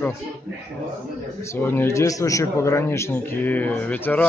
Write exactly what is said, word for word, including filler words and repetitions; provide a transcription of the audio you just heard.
Сегодня и действующие пограничники, и ветераны.